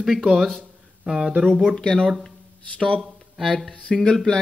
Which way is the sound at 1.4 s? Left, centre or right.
Centre.